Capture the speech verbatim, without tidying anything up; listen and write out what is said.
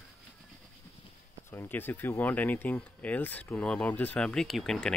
So in case if you want anything else to know about this fabric, you can connect.